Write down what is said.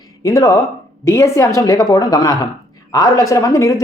ఇందులో డిఎస్సి అంశం లేకపోవడం గమనార్హం. 6 లక్షల మంది నిరుద్యోగులు.